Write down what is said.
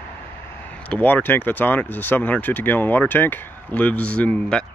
The water tank that's on it is a 750 gallon water tank. Lives in that